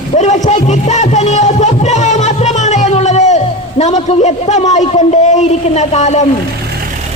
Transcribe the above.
ഒരുപക്ഷെ കിട്ടാക്കനിയോ സ്വപ്നമോ മാത്രമാണ് എന്നുള്ളത് നമുക്ക് വ്യക്തമായി കൊണ്ടേയിരിക്കുന്ന കാലം.